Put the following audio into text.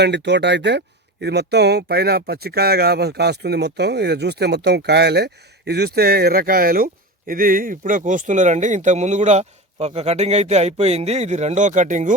అండి తోట అయితే ఇది మొత్తం పైన పచ్చికాయ కాస్తుంది మొత్తం. ఇది చూస్తే మొత్తం కాయలే. ఇది చూస్తే ఎర్రకాయలు. ఇది ఇప్పుడే కోస్తున్నారండి. ఇంతకు ముందు కూడా ఒక కటింగ్ అయితే అయిపోయింది. ఇది రెండవ కటింగు.